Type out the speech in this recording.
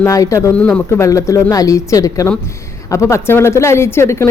നന്നായിട്ട് അതൊന്ന് നമുക്ക് വെള്ളത്തിലൊന്ന് അലിയിച്ചെടുക്കണം. അപ്പോൾ പച്ചവെള്ളത്തിൽ അലിയിച്ചെടുക്കണം.